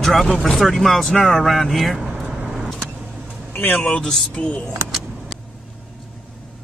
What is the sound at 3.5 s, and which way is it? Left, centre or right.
Speech, left.